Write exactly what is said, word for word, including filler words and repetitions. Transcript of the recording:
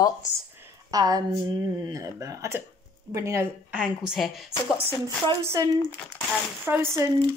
Um, I don't really know angles here. So I've got some frozen, um, frozen.